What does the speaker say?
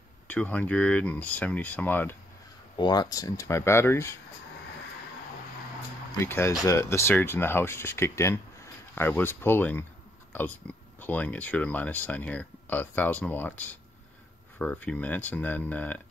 270 some odd watts into my batteries because the surge in the house just kicked in. I was pulling, it showed a minus sign here, 1,000 watts for a few minutes, and then